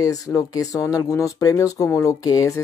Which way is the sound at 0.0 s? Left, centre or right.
Centre.